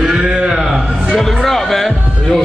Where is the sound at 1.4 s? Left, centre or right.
Centre.